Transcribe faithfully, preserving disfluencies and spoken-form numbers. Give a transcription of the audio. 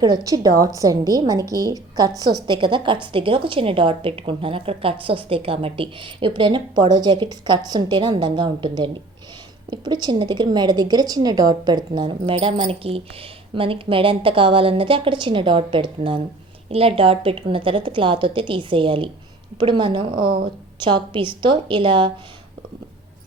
ఇక్కడ వచ్చి డాట్స్ అండి, మనకి కట్స్ వస్తాయి కదా, కట్స్ దగ్గర ఒక చిన్న డాట్ పెట్టుకుంటున్నాను. అక్కడ కట్స్ వస్తాయి కాబట్టి ఎప్పుడైనా పొడవు జాకెట్ కట్స్ ఉంటేనే అందంగా ఉంటుందండి. ఇప్పుడు చిన్న దగ్గర మెడ దగ్గర చిన్న డాట్ పెడుతున్నాను. మెడ మనకి మనకి మెడ ఎంత కావాలన్నది అక్కడ చిన్న డాట్ పెడుతున్నాను. ఇలా డాట్ పెట్టుకున్న తర్వాత క్లాత్ అయితే తీసేయాలి. ఇప్పుడు మనం చాక్ పీస్తో ఇలా.